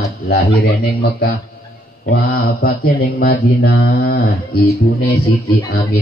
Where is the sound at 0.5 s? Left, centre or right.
Left.